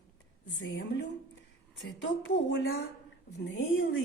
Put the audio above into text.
Землю. Це тополя. В неї